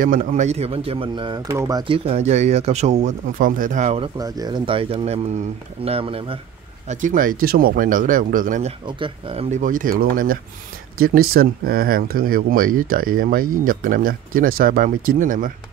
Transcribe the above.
Mình hôm nay giới thiệu với anh chị mình cái lô 3 chiếc dây cao su form thể thao rất là dễ lên tay cho anh em mình, anh nam anh em ha. Chiếc này, chiếc số 1 này nữ đeo cũng được anh em nha. Ok, em đi vô giới thiệu luôn anh em nha. Chiếc Nissan, hàng thương hiệu của Mỹ, chạy máy Nhật anh em nha. Chiếc này size 39 anh em ha.